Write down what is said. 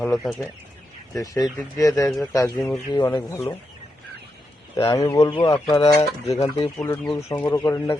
ভালো থাকে। তো সেই দিক দিয়ে দেখা যাচ্ছে কাজী মুরগি অনেক ভালো। তাই আমি বলবো আপনারা যেখান থেকে পুলেট মুরগি সংগ্রহ করেন না।